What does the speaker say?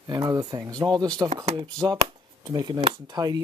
and other things. And all this stuff clips up to make it nice and tidy.